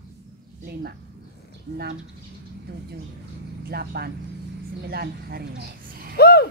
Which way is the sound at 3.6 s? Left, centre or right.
Right.